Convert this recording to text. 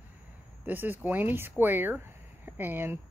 This is Gwennie Square, and